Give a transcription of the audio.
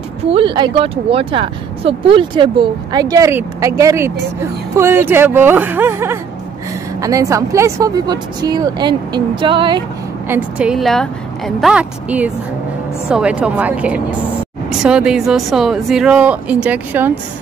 Pool, I got water. So pool table, I get it, I get it. Pool table. And then some place for people to chill and enjoy and tailor. And that is Soweto Market. So there's also zero injections.